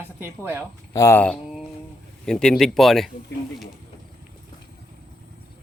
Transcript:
Sa tipo eh, oh. Ah, yung tindig po, ano. Yung tindig eh.